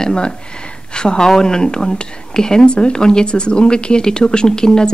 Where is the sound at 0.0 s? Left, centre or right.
Left.